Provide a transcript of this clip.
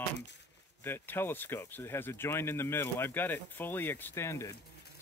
that telescopes. It has a joint in the middle. I've got it fully extended.